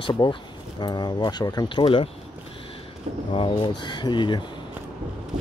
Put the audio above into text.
Способов вашего контроля. Вот, и